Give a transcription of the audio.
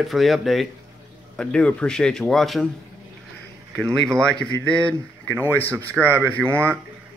For the update, I do appreciate you watching. You can leave a like if you did. You can always subscribe if you want.